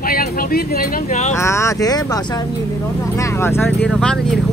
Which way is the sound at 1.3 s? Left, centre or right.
Centre.